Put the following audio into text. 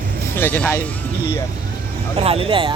เราจะถ่ายอีเลีย ก็ถ่ายเรื่อยๆอ่ะ